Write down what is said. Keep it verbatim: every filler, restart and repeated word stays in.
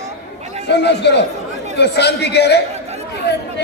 सुन्नुहोस् कुरो, त्यो शान्ति के अरे?